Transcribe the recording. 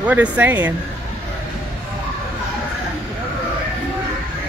What is saying?